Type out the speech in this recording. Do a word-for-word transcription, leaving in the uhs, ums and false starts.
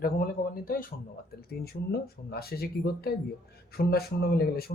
এরকম হলে কমন নিতে হয় শূন্য বাদ। তাহলে তিন শূন্য শূন্য, আর শেষে কী করতে হয়? বিয়োগ। শূন্য আর শূন্য মিলে গেলে।